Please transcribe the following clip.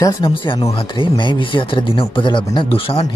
1994 මැයි 24 දින උපත ලබන දුෂාන්.